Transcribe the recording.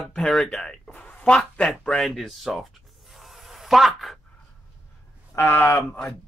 Perregaux. Fuck, that brand is soft. Fuck! I